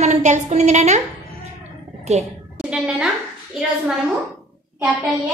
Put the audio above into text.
మనం తెలుసుకునేది నాన్న. ఓకే చూడండి నాన్న, ఈరోజు మనము క్యాపిటల్ ఏ.